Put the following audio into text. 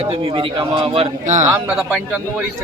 तुम्ही बी रिकामावर. आमना आता 95 वर इच्छा.